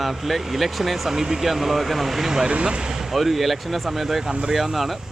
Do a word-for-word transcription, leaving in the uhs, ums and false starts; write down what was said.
നാട്ടിലെ ഇലക്ഷനെ സമീപിക്കുക എന്നുള്ളതൊക്കെ നമുക്കിനി വരുന്ന ഒരു ഇലക്ഷന്റെ സമയത്തൊക്കെ കണ്ടറിയാവുന്നതാണ്.